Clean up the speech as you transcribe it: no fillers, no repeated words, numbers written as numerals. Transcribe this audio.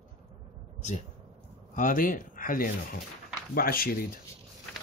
زين، هذه حليناها. بعد شو يريد؟